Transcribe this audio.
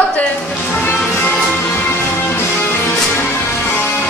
Roboty.